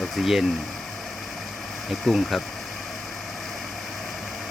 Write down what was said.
ออกซิเจน ให้กุ้งครับ